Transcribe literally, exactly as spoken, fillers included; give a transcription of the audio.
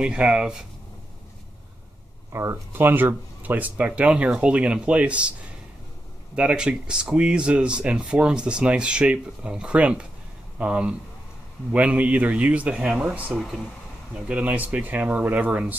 We have our plunger placed back down here, holding it in place. That actually squeezes and forms this nice shape, um, crimp, um, when we either use the hammer, so we can you know, get a nice big hammer or whatever and